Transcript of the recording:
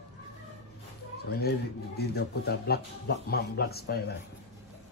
So when you did, they put a black man, black spider.